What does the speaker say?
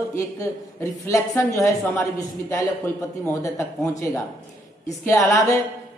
एक रिफ्लेक्शन जो है सो हमारे विश्वविद्यालय कुलपति महोदय तक पहुंचेगा। इसके अलावे।